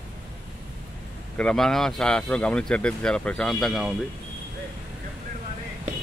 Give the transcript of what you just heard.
ఇక్కడ రమణ మహర్షి ఆశ్రమం గమనించినట్టయితే చాలా ప్రశాంతంగా ఉంది.